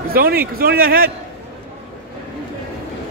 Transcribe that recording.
Kazoni, ahead.